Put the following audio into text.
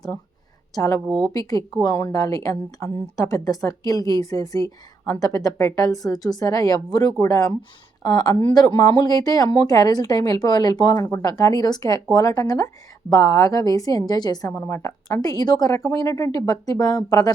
చాలా ఓపిక ఎక్కువ ఉండాలి. అంత పెద్ద సర్కిల్ గీసేసి, అంత పెద్ద పెటల్స్ చూసారా? ఎవ్వరూ కూడా అందరూ మామూలుగా అయితే అమ్మో! క్యారేజీల టైం వెళ్ళిపోవాలి, వెళ్ళిపోవాలనుకుంటాం. కానీ ఈరోజు కోలాటం కదా! బాగా వేసి ఎంజాయ్ చేసామనమాట. అంటే ఇదొక రకమైనటువంటి భక్తి ప్రదర్శన.